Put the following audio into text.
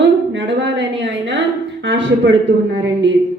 నడవాలని ఆయన ఆశపడుతూ ఉన్నారండి.